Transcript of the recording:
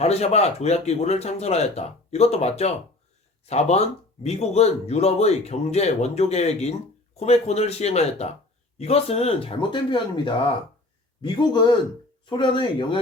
바르샤바 조약기구를 창설하였다. 이것도 맞죠? 4번 미국은 유럽의 경제 원조 계획인 코메콘을 시행하였다. 이것은 잘못된 표현입니다. 미국은 소련의 영향